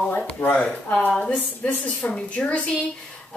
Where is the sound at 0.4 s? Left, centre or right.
Left.